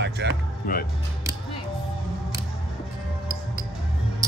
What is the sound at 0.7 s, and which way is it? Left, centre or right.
Speech, left.